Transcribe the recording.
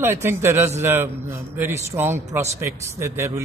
I think there is very strong prospects that there will